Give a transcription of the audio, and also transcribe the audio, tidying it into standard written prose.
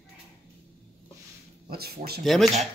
Let's force him to attack.